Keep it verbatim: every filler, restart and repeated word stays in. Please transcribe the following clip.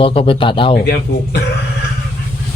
ก็ไปตัดเอา เตรียมปลูก